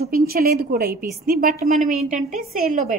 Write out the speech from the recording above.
చూపించలేదు కూడా ఈ పీస్ని. బట్ మనం ఏంటంటే సేల్లో.